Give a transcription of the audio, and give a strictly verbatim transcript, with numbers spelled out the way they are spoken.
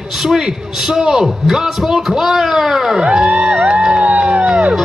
Sweet Soul Gospel Choir.